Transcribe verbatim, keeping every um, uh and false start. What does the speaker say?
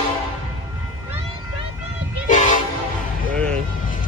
All right.